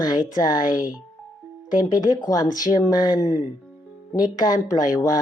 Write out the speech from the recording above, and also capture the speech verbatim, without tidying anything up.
หายใจ เต็มไปด้วยความเชื่อมั่น ในการปล่อยวาง